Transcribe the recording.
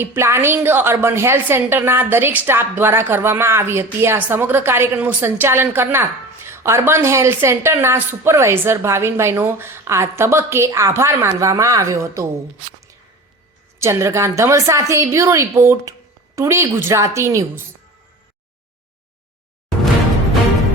Planning urban health સેન્ટરના દરેક staff દ્વારા કરવામાં આવી હતી. આ સમગ્ર કાર્યક્રમનું સંચાલન કરનાર અર્બન હેલ્થ સેન્ટરના સુપરવાઇઝર ભાવિનભાઈનો આ તબક્કે આભાર માનવામાં આવ્યો હતો. ચંદ્રકાંત ધમલ સાથે bureau report, today Gujarati news.